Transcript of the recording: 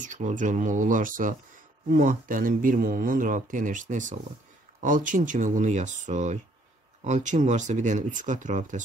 Kilojoule mol olarsa, bu maddənin 1 molunun rabitə enerjisini hesablayın. Alkin kimi bunu yazsaq, alkin varsa bir dənə 3 qat rabitəsi.